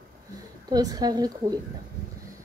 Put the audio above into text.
To jest Harley Quinn.